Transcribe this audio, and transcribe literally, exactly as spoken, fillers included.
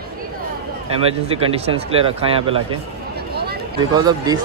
Emergency conditions के लिए रखा है यहाँ पे लाके। Because of this.